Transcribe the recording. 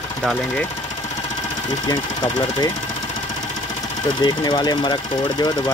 डालेंगे इसके कपलर पे। तो देखने वाले हमारा कोड जो दोबारा।